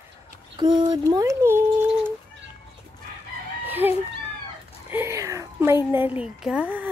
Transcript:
Good morning! May naligaw.